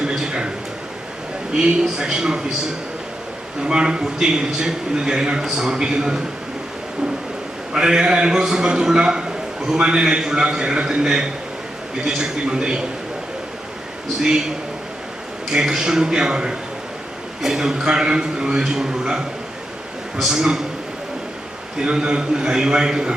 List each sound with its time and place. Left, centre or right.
0.0 s a sound: centre
1.5 s a man's voice: centre
3.6 s a man's voice: centre
7.7 s a man's voice: centre
14.2 s a man's voice: centre
15.5 s a man's voice: centre
21.8 s a man's voice: centre